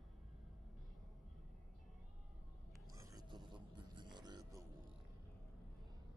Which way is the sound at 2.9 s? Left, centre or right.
Centre.